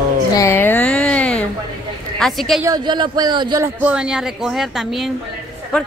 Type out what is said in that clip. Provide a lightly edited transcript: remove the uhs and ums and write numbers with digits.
Así que yo los puedo venir a recoger también.